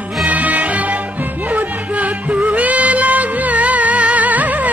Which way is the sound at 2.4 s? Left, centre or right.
Right.